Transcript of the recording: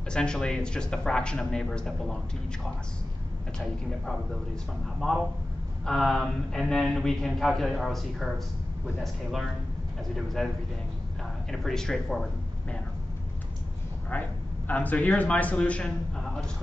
Essentially, it's just the fraction of neighbors that belong to each class. That's how you can get probabilities from that model. And then we can calculate ROC curves with sklearn, as we did with everything, in a pretty straightforward manner. All right. So here's my solution. I'll just